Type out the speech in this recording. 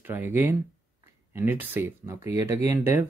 Try again and it's safe. Now create again div.